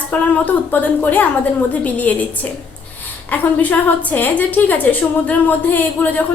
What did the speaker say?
গাছপালার মতো উৎপাদন করে আমাদের মধ্যে বিলিয়ে দিচ্ছে। এখন বিষয় হচ্ছে যে ঠিক আছে, সমুদ্রের মধ্যে এগুলো যখন